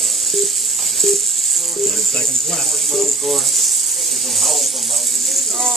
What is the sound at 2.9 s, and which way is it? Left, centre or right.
Speech, centre.